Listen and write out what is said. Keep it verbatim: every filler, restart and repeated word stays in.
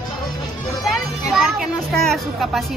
El parque no está a su capacidad.